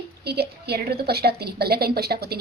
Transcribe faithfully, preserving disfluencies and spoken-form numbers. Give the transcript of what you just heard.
ಹೀಗೆ ಎರಡರದ್ದು ಫಸ್ಟ್ ಹಾಕ್ತೀನಿ, ಬಲ್ಲೆಕಾಯಿನ ಫಸ್ಟ್ ಹಾಕೋತೀನಿ.